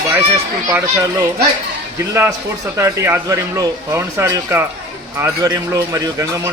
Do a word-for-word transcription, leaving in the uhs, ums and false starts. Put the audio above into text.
Boys high school పాఠశాలలో జిల్లా sports authority ఆధ్వర్యంలో, పవన్ సార్ యొక్క ఆధ్వర్యంలో మరియు గంగమోహన్.